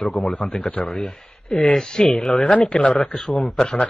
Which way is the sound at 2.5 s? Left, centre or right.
Left.